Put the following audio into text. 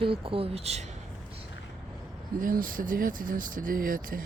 Белкович. 99, 99.